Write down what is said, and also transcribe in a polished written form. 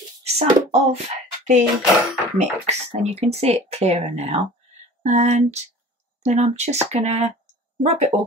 Some of the mix, and you can see it clearer now, and then I'm just gonna rub it all.